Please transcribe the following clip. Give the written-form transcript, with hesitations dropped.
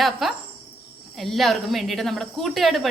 അപ്പം എല്ലാവർക്കും വേണ്ടിയിട്ട് നമ്മുടെ കൂട്ടുകാട്.